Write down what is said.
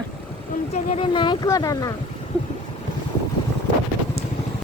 आमच्याकडे नाही कोरोना.